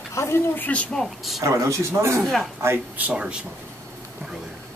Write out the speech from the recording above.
How do you know she smokes? How do I know she smokes? Yeah. I saw her smoking earlier.